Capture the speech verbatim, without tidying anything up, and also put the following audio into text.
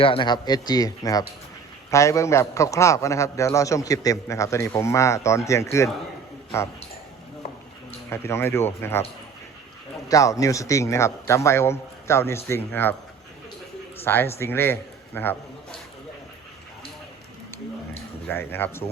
ยอะนะครับ เอส จี นะครับ ไทยเบิ้งแบบคร่าวๆกันนะครับ เดี๋ยวรอชมคลิปเต็มนะครับ ตอนนี้ผมมาตอนเที่ยงคืน ครับ ให้พี่น้องได้ดูนะครับ เจ้านิวสติงนะครับจำไว้ครับผมเจ้านิวสติงนะครับ สายสติงเล่นะครับ ใหญ่นะครับสูง